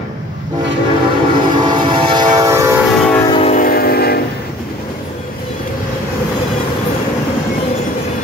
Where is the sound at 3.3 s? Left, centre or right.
Left.